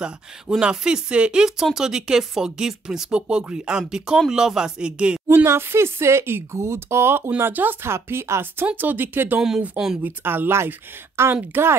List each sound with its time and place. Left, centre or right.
0.0 s speech: centre
5.3 s speech: right
8.7 s speech: right
11.2 s a woman's voice: right
11.5 s speech: right